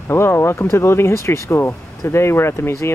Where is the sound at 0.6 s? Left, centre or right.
Left.